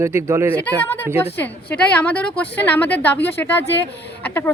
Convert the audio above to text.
রাজনৈতিক দলের একটা সেটাই আমাদের কোশ্চেন, সেটাই আমাদেরও কোশ্চেন, আমাদের দাবিও সেটা যে একটা।